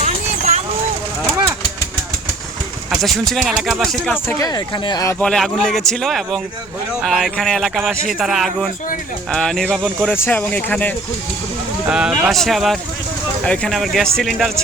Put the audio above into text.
আচ্ছা, শুনছিলেন এলাকাবাসীর কাছ থেকে এখানে বলে আগুন লেগেছিল এবং এখানে এলাকাবাসী তারা আগুন নির্বাপন করেছে এবং এখানে পাশে আবার এখানে আবার গ্যাস সিলিন্ডার।